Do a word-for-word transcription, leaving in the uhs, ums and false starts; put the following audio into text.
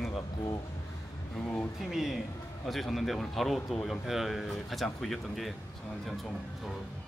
것 같고, 그리고 팀이 어제 졌는데 오늘 바로 또 연패를 가지 않고 이겼던 게 저한테는 좀 더.